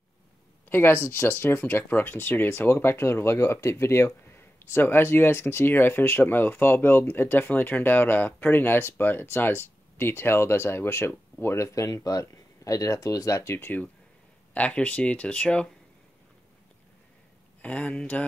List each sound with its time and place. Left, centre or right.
0.7 s speech: left
11.9 s speech: left
14.5 s speech: centre
17.6 s speech: centre